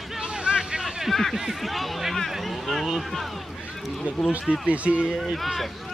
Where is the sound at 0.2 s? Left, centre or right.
Right.